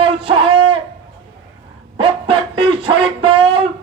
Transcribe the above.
সহ প্রত্যেকটি শরিক দল।